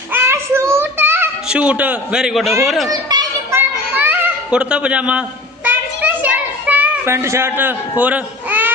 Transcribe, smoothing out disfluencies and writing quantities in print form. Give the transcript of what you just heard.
Suit. Suit, very good. ہور؟ کڑتا پجامہ۔ Pant shirt. Pant shirt, ہور؟